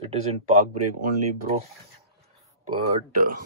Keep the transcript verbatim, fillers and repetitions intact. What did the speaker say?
It is in park brake only, bro. But uh,